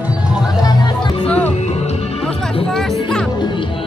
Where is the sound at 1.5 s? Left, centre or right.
Centre.